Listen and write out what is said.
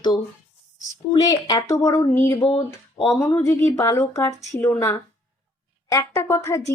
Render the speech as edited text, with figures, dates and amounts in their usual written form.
স্কুলে এত বড় নির্বোধ অমনোযোগী বালক আর ছিল না। একটা কথা।